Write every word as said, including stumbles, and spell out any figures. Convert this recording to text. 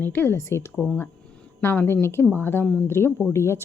பண்ணிவிட்டு இதில் சேர்த்துக்கோங்க. நான் வந்து இன்றைக்கி பாதாம் முந்திரியும் பொடியாக.